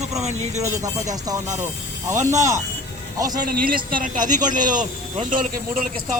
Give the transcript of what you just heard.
శుభ్రమైన నీళ్ళు ఈరోజు సప్లై చేస్తా ఉన్నారు. అవన్నా అవసరమైన నీళ్ళు ఇస్తున్నారంటే అది కూడా లేదు. 2 రోజులకి 3 రోజులకి ఇస్తా.